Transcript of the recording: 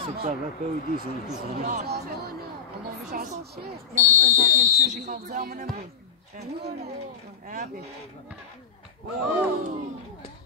Se këta vetë po i di se në kush. Allah më shash. Ja që të në që i ka zemën e mbull. E, api.